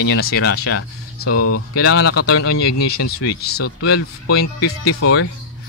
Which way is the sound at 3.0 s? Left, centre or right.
Left.